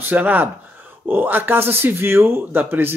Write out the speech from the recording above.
Senado. A Casa Civil da Presidência.